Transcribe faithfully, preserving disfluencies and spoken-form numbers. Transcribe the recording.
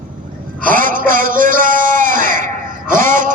हात काढलेला आहे, हात.